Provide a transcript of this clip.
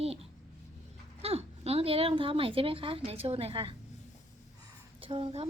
อ้าวน้องเดียได้รองเท้าใหม่ใช่ไหมคะไหนโชว์หน่อยค่ะ โชว์รองเท้า